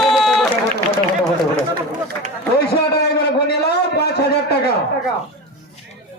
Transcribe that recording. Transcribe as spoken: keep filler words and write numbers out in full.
পয়সাটা এবারে গনে নাও, পাঁচ হাজার টাকা।